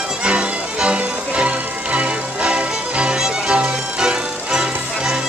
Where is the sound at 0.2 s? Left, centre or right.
Right.